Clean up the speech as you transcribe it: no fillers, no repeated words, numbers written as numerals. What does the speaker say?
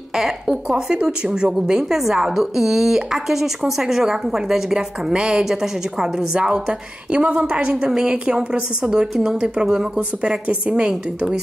É o Call of Duty, um jogo bem pesado, e aqui a gente consegue jogar com qualidade gráfica média, taxa de quadros alta, e uma vantagem também é que é um processador que não tem problema com superaquecimento, então isso